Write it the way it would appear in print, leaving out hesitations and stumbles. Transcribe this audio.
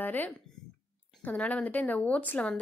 அதனால் வந்துட்டு இந்த ஓட்ஸில் வந்து.